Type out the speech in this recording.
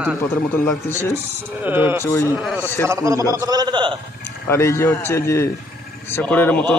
পাতার মতন লাগতেছে, এটা হচ্ছে ওই শ্বেতকুঞ্জ গাছ। আর এই যে হচ্ছে যে শেকড়ের মতন।